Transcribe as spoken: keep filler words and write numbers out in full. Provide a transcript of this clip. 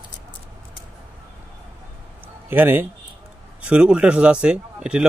এখানে শুরু উল্টা সোজা আছে, এটি।